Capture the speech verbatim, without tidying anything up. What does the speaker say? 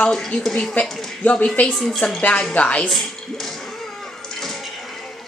You could be fa- you'll be facing some bad guys.